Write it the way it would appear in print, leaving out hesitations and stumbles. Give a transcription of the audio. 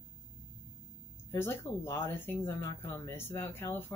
There's like a lot of things I'm not gonna miss about California.